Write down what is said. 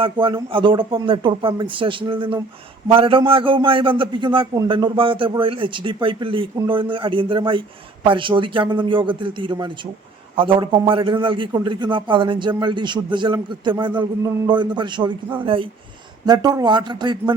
ആക്കുവാനും അതോടൊപ്പം നെട്ടൂർ പമ്പിംഗ് സ്റ്റേഷനിൽ നിന്നും മരടുമാകവുമായി ബന്ധിപ്പിക്കുന്ന കുണ്ടന്നൂർ ഭാഗത്തെ പുഴയിൽ HD പൈപ്പിൽ ലീക്കുണ്ടോ എന്ന് അടിയന്തരമായി പരിശോധിക്കാമെന്നും യോഗത്തിൽ തീരുമാനിച്ചു. അതോടൊപ്പം മരടിന് നൽകിക്കൊണ്ടിരിക്കുന്ന 15 MLD ശുദ്ധജലം കൃത്യമായി നൽകുന്നുണ്ടോ എന്ന് പരിശോധിക്കുന്നതിനായി നെട്ടൂർ വാട്ടർ ട്രീറ്റ്മെന്റ്.